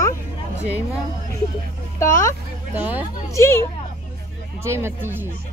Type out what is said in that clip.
Jema. Ta. Ta. J. J Matiji.